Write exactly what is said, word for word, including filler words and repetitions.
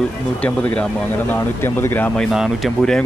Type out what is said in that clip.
നൂറ്റമ്പത് ഗ്രാമോ അങ്ങനെ നാനൂറ്റമ്പത് ഗ്രാമായി. നാനൂറ്റമ്പത് രൂപയും.